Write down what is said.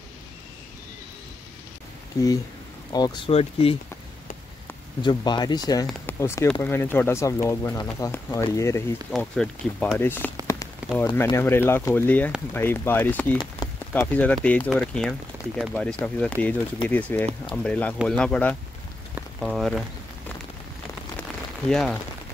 कि ऑक्सफोर्ड की जो बारिश है उसके ऊपर मैंने छोटा सा व्लॉग बनाना था और ये रही ऑक्सफोर्ड की बारिश। और मैंने अम्ब्रेला खोल ली है भाई, बारिश की काफ़ी ज़्यादा तेज़ हो रखी है, ठीक है, बारिश काफ़ी ज़्यादा तेज़ हो चुकी थी इसलिए अम्ब्रेला खोलना पड़ा। और या।